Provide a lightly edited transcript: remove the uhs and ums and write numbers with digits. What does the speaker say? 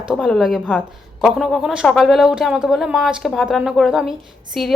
এত ভালো লাগে ভাত। কখনো কখনো সকালবেলা উঠে আমাকে বলে, মা আজকে ভাত রান্না করে দাও, আমি সিরিয়াল।